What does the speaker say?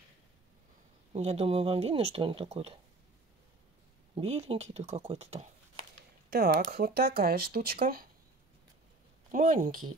Я думаю, вам видно, что он такой вот беленький тут какой-то там. Так, вот такая штучка. Маленький.